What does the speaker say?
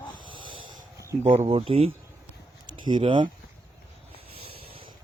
বরবটি, ক্ষীরা।